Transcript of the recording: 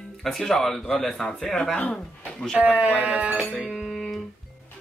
Est-ce que j'ai le droit de le sentir avant? Ou j'ai pas le droit de le sentir?